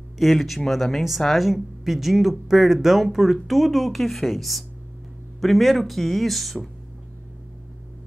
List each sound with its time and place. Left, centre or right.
0.2 s speech: centre